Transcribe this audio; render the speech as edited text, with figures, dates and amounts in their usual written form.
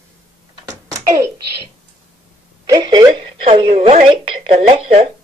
H. This is how you write the letter.